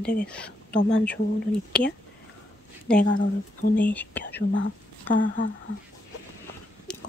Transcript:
되겠어. 너만 좋은 옷 입기야? 내가 너를 분해시켜주마. 하하하.